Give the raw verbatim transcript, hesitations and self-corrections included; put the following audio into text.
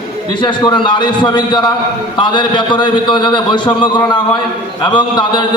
বিশেষ করে নারী শ্রমিক যারা, তাদের বেতনের ভিতরে যাতে বৈষম্য করা না হয় এবং তাদের।